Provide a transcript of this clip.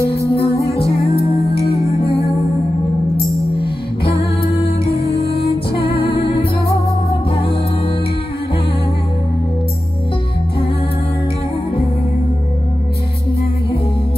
너의 두 눈 감은 채로 말해 달라는 나의.